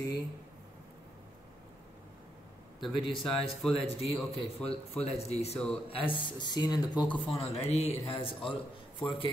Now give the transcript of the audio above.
The video size, full HD. Okay, full HD. So as seen in the Pocophone already, it has all 4K